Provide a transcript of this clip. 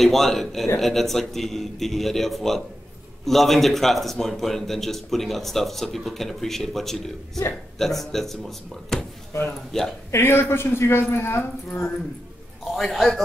They want it, and that's like the idea of what loving the craft is more important than just putting out stuff so people can appreciate what you do. So that's the most important thing. Right on. Yeah. Any other questions you guys may have? Or I